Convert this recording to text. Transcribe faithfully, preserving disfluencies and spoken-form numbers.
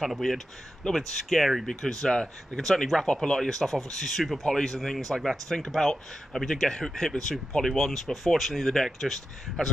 Kind of weird, a little bit scary because uh, they can certainly wrap up a lot of your stuff. Obviously, super polys and things like that to think about. Uh, we did get hit with super poly once, but fortunately the deck just has a